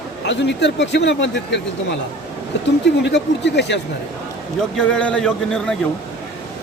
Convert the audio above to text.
अजून इतर पक्ष पण अपमानित करतील तुम्हाला, तर तुमची भूमिका पुढची कशी असणार आहे? योग्य वेळेला योग्य निर्णय घेऊ.